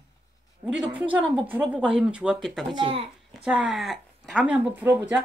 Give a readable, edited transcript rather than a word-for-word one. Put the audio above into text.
우리도 풍선 한번 불어보고 하면 좋았겠다, 그치? 네. 자, 다음에 한번 불어보자.